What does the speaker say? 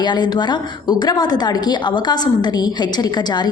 కార్యాలయం ద్వారా ఉగ్రవాద దాడికి అవకాశం ఉందని హెచ్చరిక జారీ.